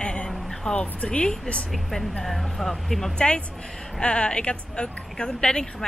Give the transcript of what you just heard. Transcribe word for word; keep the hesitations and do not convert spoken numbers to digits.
En half drie, dus ik ben uh, nog wel prima op tijd. Uh, ik had ook ik had een planning gemaakt.